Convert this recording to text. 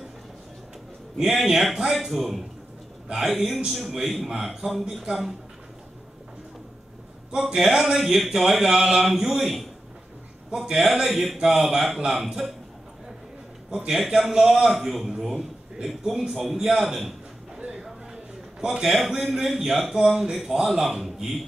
Nghe nhạc thái thường, đại yến xứ Mỹ mà không biết câm. Có kẻ lấy việc chọi gà làm vui, có kẻ lấy việc cờ bạc làm thích, có kẻ chăm lo vườn ruộng để cung phụng gia đình, có kẻ quyến luyến vợ con để thỏa lòng vị.